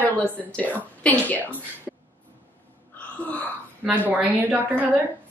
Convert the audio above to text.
Ever listened to. Thank you. Am I boring you, Dr. Heather?